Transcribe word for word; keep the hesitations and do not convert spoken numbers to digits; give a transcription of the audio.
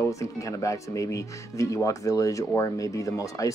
Thinking kind of back to maybe the Ewok Village or maybe the Mos Eisley.